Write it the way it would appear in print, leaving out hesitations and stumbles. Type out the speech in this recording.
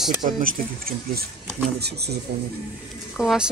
Хоть по одной штуке, в чем плюс. Не надо все заполнять. Класс.